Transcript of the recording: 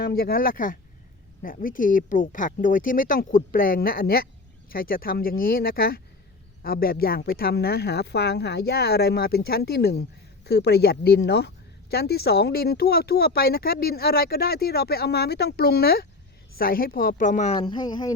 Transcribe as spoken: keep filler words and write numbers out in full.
ามอย่างนั้นล่ะค่ะ นะวิธีปลูกผักโดยที่ไม่ต้องขุดแปลงนะอันเนี้ยใครจะทำอย่างนี้นะคะ เอาแบบอย่างไปทำนะ หาฟางหาหญ้าอะไรมาเป็นชั้นที่หนึ่งคือประหยัดดินเนาะชั้นที่สองดินทั่วทั่วไปนะคะ ดินอะไรก็ได้ที่เราไปเอามาไม่ต้องปรุงนะ ใส่ให้พอประมาณให้ให้